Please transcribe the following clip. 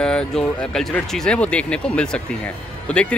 जो कल्चरल चीज़ें हैं वो देखने को मिल सकती हैं। तो देखते।